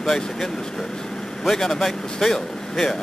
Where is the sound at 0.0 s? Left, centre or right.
Centre.